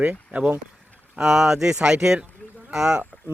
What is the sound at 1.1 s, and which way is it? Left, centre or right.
Speech, centre.